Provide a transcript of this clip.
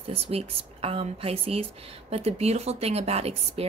This week, Pisces. But the beautiful thing about